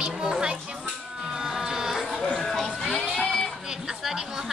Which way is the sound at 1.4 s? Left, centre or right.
Centre.